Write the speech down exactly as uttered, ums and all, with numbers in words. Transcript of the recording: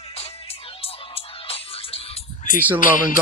Peace and love and God.